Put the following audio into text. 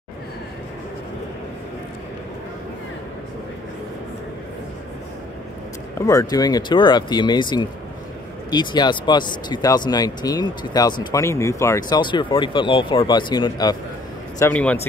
And we're doing a tour of the amazing ETS bus 2019-2020 New Flyer Xcelsior 40-foot low floor bus unit of 71.